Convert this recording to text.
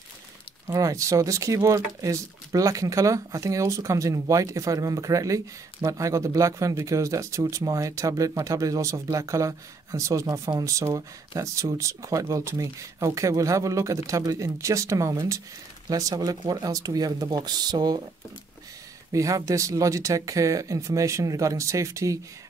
Alright, so this keyboard is black in color. I think it also comes in white if I remember correctly, but I got the black one because that suits my tablet. My tablet is also of black color and so is my phone, so that suits quite well to me. Okay, we'll have a look at the tablet in just a moment. Let's have a look what else do we have in the box. So we have this Logitech information regarding safety.